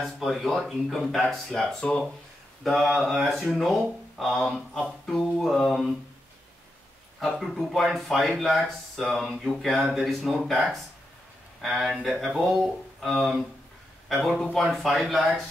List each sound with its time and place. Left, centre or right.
0.0 s speech: centre
1.8 s speech: centre
2.6 s speech: centre
7.2 s speech: centre
9.4 s mantra: centre
9.9 s speech: centre
11.6 s speech: centre
14.6 s speech: centre